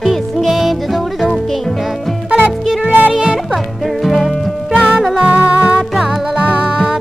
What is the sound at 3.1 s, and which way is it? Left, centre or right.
Music, centre.